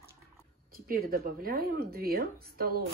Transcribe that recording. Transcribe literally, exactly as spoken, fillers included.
Теперь добавляем две столовые.